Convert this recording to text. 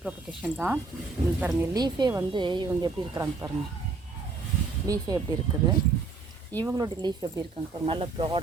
Propagation தான். பாருங்கள், லீஃபே வந்து இவங்க எப்படி இருக்கிறாங்க பாருங்கள். லீஃபே எப்படி இருக்குது, இவங்களோட லீஃப் எப்படி இருக்காங்க பாருங்கள். நல்லா ப்ராடாக.